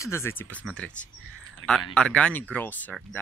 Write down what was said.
Сюда зайти посмотреть? Organic Grocer, да.